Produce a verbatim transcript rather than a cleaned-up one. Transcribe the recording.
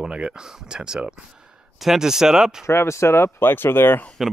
When I get the tent set up. Tent is set up, Travis set up, bikes are there. Gonna